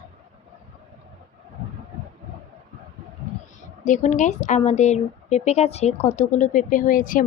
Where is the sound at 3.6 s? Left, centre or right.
Left.